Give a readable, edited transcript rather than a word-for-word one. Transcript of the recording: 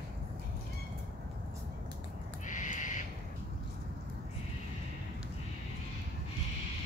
(no speech)